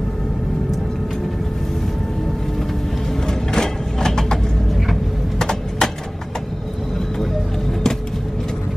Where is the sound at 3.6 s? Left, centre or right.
Centre.